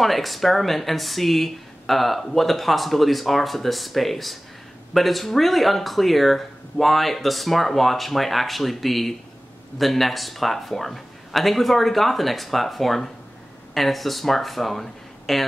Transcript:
Want to experiment and see what the possibilities are for this space. But it's really unclear why the smartwatch might actually be the next platform. I think we've already got the next platform, and it's the smartphone. And